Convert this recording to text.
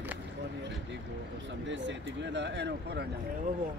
On je Digo 80 i gleda eno poranjano. Ovo.